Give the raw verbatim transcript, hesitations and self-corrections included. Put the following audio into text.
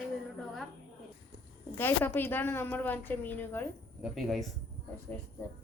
വീട്ടിലോട്ട് പോകാം ഗൈസ്. അപ്പോൾ ഇതാണ് നമ്മൾ വാങ്ങിച്ച മീനുകൾ. Guppy guys.